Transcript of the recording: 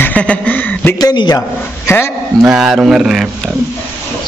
दिखते नहीं क्या है? मारूंगा रैप्टर।